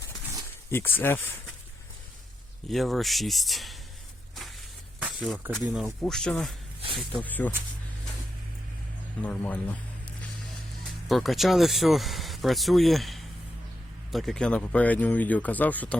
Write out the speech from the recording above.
XF Євро 6. Все, кабіна опущена. Тут все нормально. Прокачали все, працює. Так як я на попередньому відео казав, що там.